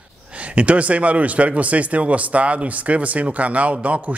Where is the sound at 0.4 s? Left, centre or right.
Right.